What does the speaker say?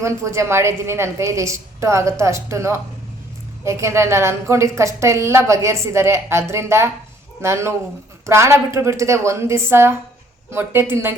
ಶಿವನ ಪೂಜೆ ಮಾಡಿದ್ದೀನಿ ನನ್ನ ಕೈಲಿ ಎಷ್ಟು ಆಗುತ್ತೋ ಅಷ್ಟೂ. ಯಾಕೆಂದರೆ ನಾನು ಅಂದ್ಕೊಂಡಿದ್ದ ಕಷ್ಟ ಎಲ್ಲ ಬಗೆಹರಿಸಿದ್ದಾರೆ. ಅದರಿಂದ ನಾನು ಪ್ರಾಣ ಬಿಟ್ಟರು ಬಿಡ್ತಿದ್ದೆ, ಒಂದು ದಿವಸ ಮೊಟ್ಟೆ ತಿಂದಂಗೆ.